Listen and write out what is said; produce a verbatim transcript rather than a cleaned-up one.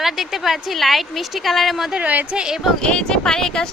Colour দেখতে পাচ্ছি light মিষ্টি কালারের মধ্যে রয়েছে এবং এই যে পাড়ের কাজ।